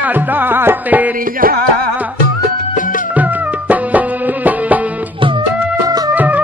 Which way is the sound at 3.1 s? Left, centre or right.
Right.